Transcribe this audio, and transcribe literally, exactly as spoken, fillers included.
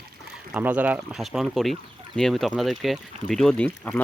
আমরা যারা হাঁস পালন করি, নিয়মিত আপনাদেরকে ভিডিও দিই, আপনারা।